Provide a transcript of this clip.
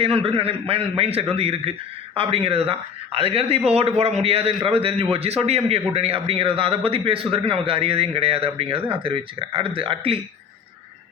செய்யணுன்றது mind set வந்து இருக்குது அப்படிங்கிறது தான். அதுக்கடுத்து இப்போ ஓட்டு போட முடியாதுன்றது தெரிஞ்சு போச்சு. ஸோ டிஎம்கே கூட்டணி அப்படிங்கிறது தான். அதை பற்றி பேசுவதற்கு நமக்கு அரியதையும் கிடையாது அப்படிங்கிறத நான் தெரிவிச்சுக்கிறேன். அடுத்து அட்லி.